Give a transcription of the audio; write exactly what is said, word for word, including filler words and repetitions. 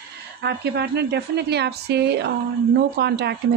आपके partner definitely आपसे no contact में।